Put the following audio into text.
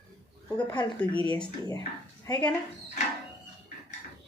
उगं फालतूगिरी असते या, आहे का ना?